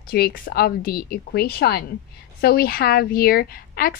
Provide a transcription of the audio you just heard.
Of the equation. So we have here x.